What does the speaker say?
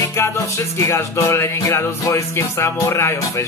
Do wszystkich aż do Leningradu z wojskiem samurajów. Weź.